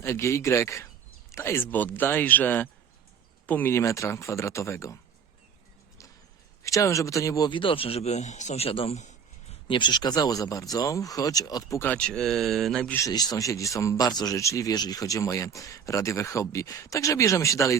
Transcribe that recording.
LGY to jest bodajże pół milimetra kwadratowego. Chciałem, żeby to nie było widoczne, żeby sąsiadom nie przeszkadzało za bardzo, choć odpukać najbliżsi sąsiedzi są bardzo życzliwi, jeżeli chodzi o moje radiowe hobby. Także bierzemy się dalej.